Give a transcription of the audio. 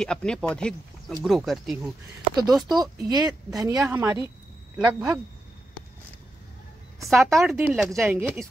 अपने पौधे ग्रो करती हूँ। तो दोस्तों ये धनिया हमारी लगभग 7-8 दिन लग जाएंगे।